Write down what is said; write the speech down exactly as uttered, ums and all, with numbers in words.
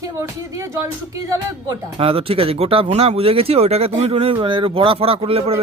বসিয়ে দিয়ে জল শুকিয়ে যাবে গোটা। হ্যাঁ, তো ঠিক আছে, গোটা ভুনা বুঝে গেছি। ওইটাকে তুমি একটু মানে একটু বড়া ফড়া করলে পরে।